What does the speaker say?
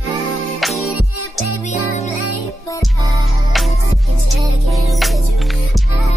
Baby, I'm late, but I can check in with you.